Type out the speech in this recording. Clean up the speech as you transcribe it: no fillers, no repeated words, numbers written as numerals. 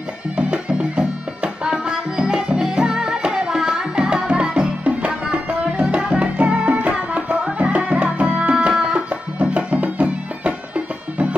(no speech)